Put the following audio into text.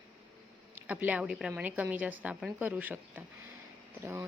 आपल्या आवडीप्रमाणे कमी जास्त आपण करू शकता. तर.